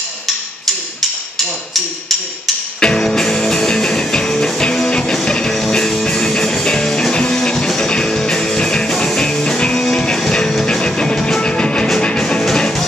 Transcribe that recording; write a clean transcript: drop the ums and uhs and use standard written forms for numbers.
1, 2, 1, 2, 3.